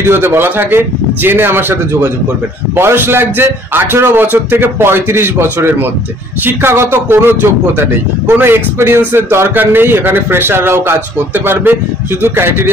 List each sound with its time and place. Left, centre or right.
0.0 s a man's voice: right